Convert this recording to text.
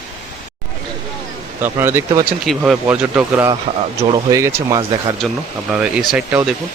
তো আপনারা দেখতে পাচ্ছেন কিভাবে পর্যটকরা জড়ো হয়ে গেছে মাছ দেখার জন্য। আপনারা এই সাইডটাও দেখুন।